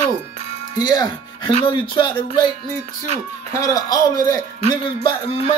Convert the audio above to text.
Yeah, I know you tried to rape me too. Out of all of that, niggas about the money.